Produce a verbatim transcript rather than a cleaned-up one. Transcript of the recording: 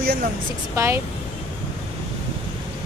Yan lang. six five.